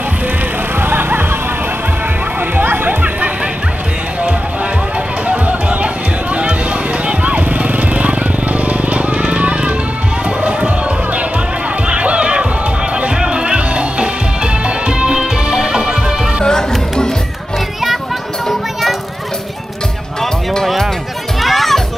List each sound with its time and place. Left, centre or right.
0.7 s music: right
2.5 s music: right
5.2 s chatter: right
7.1 s vehicle: right
11.9 s music: right
18.5 s music: centre
20.6 s music: centre